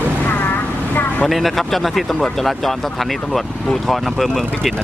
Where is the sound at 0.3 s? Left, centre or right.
Left.